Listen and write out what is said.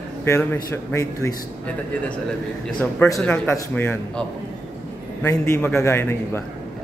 Pero may twist. It is elevated. Yes, So, personal elevated. Touch mo yan Opo. Na hindi magagaya ng iba.